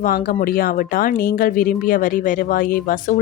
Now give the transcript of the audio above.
வாங்க முடியாவிட்டால் நீங்கள் விரும்பிய வரி வருவாயை வசூல்.